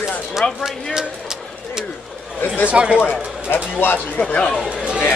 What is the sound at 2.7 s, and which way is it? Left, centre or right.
Speech, right.